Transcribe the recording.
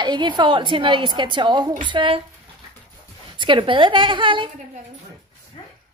Ikke i forhold til, når I skal til Aarhus, vel? Skal du bade i dag, Harley?